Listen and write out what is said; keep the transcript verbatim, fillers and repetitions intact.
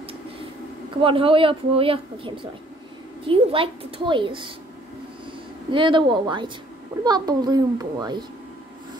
Come on, hurry up, will ya? Okay, I'm sorry. Do you like the toys? Yeah, they're alright. What about Balloon Boy?